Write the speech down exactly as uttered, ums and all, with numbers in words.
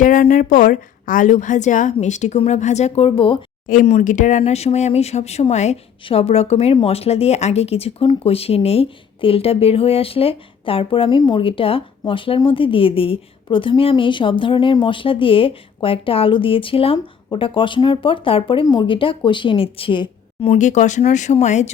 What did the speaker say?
রান্নার পর আলু ভাজা, মিষ্টি কুমড়া ভাজা করব। এই মুরগিটা রান্নার সময় আমি সব সময় সব রকমের মশলা দিয়ে আগে কিছুক্ষণ কষিয়ে নেই। তেলটা বের হয়ে আসলে তারপর আমি মুরগিটা মশলার মধ্যে দিয়ে দিই। প্রথমে আমি সব ধরনের মশলা দিয়ে কয়েকটা আলু দিয়েছিলাম, ওটা কষানোর পর তারপরে মুরগিটা কষিয়ে নিচ্ছি। মুরগি কষানোর সময়।